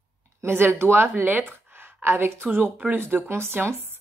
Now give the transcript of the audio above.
Mais elles doivent l'être avec toujours plus de conscience.